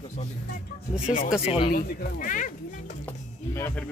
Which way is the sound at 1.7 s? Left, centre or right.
Left.